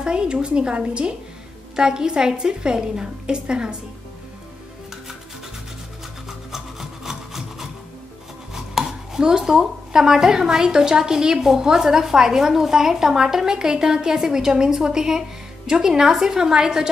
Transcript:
सा ये जूस निकाल दीजिए ताकि साइड से फैले ना, इस तरह से। दोस्तों, टमाटर हमारी त्वचा के लिए बहुत ज़्यादा फ़ायदेमंद होता है। टमाटर में कई तरह के ऐसे विटामिन्स होते हैं जो कि ना सिर्फ हमारी त्वचा